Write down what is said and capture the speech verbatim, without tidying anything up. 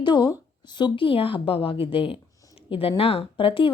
ಇದು ಸುಗ್ಗಿಯ ಹಬ್ಬವಾಗಿದೆ. ಇದನ್ನು ಪ್ರತಿ.